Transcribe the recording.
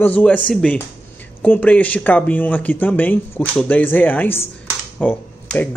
USB. Comprei este cabinho aqui também, custou R$ 10. Ó, até